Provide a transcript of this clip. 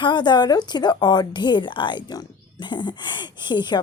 খাওয়া দাওয়ারও ছিল অঢেল আয়োজন। সেসব।